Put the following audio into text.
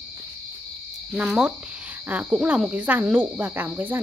51. Cũng là một cái dàn nụ và cả một cái dàn.